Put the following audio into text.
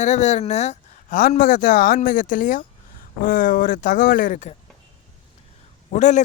நிறைவேறுன்னு ஆன்மீகத்துலேயும் ஒரு தகவல் இருக்குது. உடலுக்கு.